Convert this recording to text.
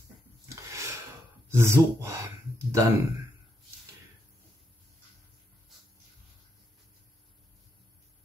So, dann.